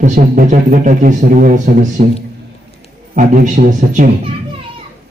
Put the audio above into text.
तसेच बचत गटाचे सर्व सदस्य, अध्यक्ष व सचिव.